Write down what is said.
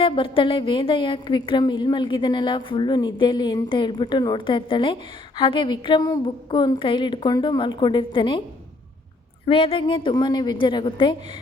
ಬರ್ತಾಳೆ. ವೇದ ಯಾಕೆ ವಿಕ್ರಮ್ ಇಲ್ಲಿ ಮಲಗಿದಾನಲ್ಲ ಫುಲ್ಲು ನಿದ್ದೆಯಲ್ಲಿ ಅಂತ ಹೇಳ್ಬಿಟ್ಟು ನೋಡ್ತಾ ಇರ್ತಾಳೆ. ಹಾಗೆ ವಿಕ್ರಮು ಬುಕ್ಕು ಒಂದು ಕೈಲಿ ಹಿಡ್ಕೊಂಡು ಮಲ್ಕೊಂಡಿರ್ತಾನೆ. ವೇದಾಗೆ ತುಂಬಾ ಬೇಜಾರಾಗುತ್ತೆ.